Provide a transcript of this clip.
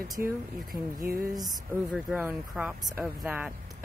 To. You can use overgrown crops of that.